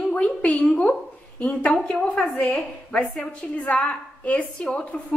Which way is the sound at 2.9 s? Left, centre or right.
Centre.